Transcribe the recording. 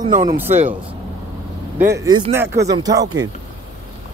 On themselves. That it's not because I'm talking.